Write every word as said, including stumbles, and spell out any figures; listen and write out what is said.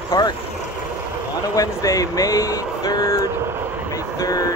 Park on a Wednesday, May third, May third.